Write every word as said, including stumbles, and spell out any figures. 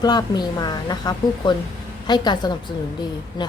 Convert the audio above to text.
ลาภมีมานะคะ ผู้คนให้การสนับสนุนดีนะ